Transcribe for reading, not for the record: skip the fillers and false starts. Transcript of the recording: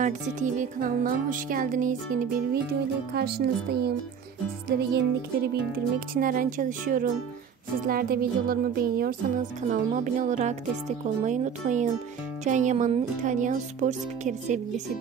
Dizi TV kanalına hoş geldiniz. Yeni bir video ile karşınızdayım. Sizlere yenilikleri bildirmek için her an çalışıyorum. Sizler de videolarımı beğeniyorsanız kanalıma abone olarak destek olmayı unutmayın. Can Yaman'ın İtalyan spor spikeri sevgilisi.